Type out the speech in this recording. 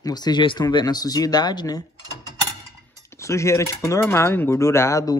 Vocês já estão vendo a sujidade, né? Sujeira tipo normal, engordurado.